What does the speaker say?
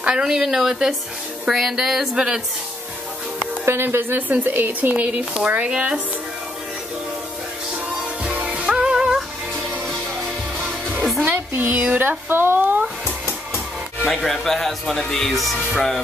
I don't even know what this brand is, but it's been in business since 1884, I guess. Isn't it beautiful? My grandpa has one of these from